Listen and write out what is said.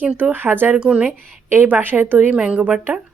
কিন্তু হাজার গুণে এই বাসায় তৈরি ম্যাঙ্গো বারটা।